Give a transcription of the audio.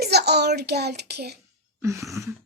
Bize ağır geldi ki?